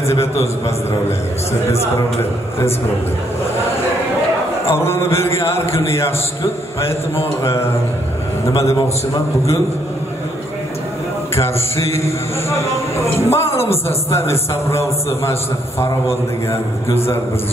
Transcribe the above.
Тебя тоже поздравляю. Все без проблем, без проблем. Allohni bergan har kuni yaxshi kun. Поэтому nima demoqchiman, bugun Qarshi в малом составе собрался mana shunaqa farovon degan go'zal bir.